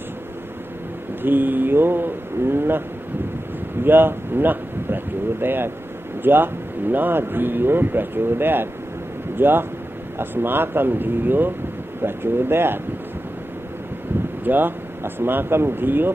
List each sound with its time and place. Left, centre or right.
1.2 s speech: right
3.8 s speech: right
14.4 s speech: right